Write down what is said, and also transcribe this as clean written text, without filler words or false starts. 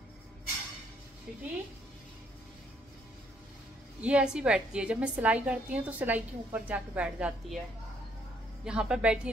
स्वीटी ये ऐसी बैठती है, जब मैं सिलाई करती हूँ तो सिलाई के ऊपर जाके बैठ जाती है, यहाँ पर बैठी।